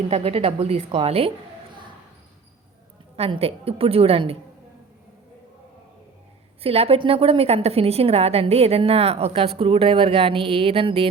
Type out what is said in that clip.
తగ్గట్టు డబ్బులు తీసుకోవాలి అంతే. ఇప్పుడు చూడండి, సో ఇలా పెట్టినా కూడా మీకు అంత ఫినిషింగ్ రాదండి. ఏదన్నా ఒక స్క్రూ డ్రైవర్ కానీ ఏదన్నా.